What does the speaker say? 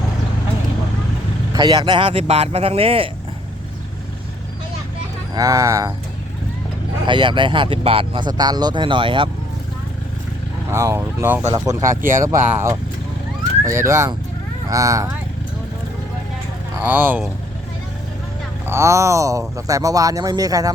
ใครอยากได้50 บาทมาทางนี้ ใครอยากได้50 บาทมาสตาร์ทรถให้หน่อยครับ เอาลูกน้องแต่ละคนคาเกียร์หรือเปล่า พยายด้วง เอาตั้งแต่เมื่อวานยังไม่มีใครทำ